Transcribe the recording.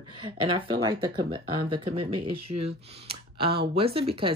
And I feel like the commitment issue wasn't because